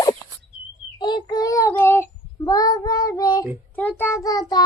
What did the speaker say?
એક બે બગલ બે ચોથા.